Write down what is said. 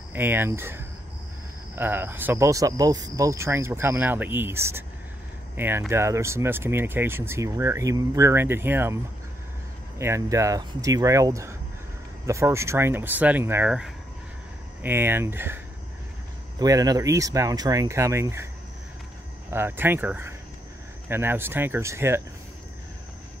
And so both trains were coming out of the east, and there's some miscommunications. He rear-ended him and derailed the first train that was sitting there. And we had another eastbound train coming, tanker, and those tankers hit.